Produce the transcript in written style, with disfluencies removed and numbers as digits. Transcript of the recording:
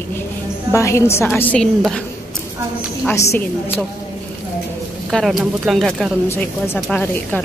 Bahin sa asin ba? Asin. So karon ambot lang ga karon sa ikuan sa pare karon.